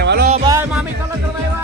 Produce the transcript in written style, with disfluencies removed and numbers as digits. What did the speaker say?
Hello ભાઈ, મામી colour કરવા આવ્યા.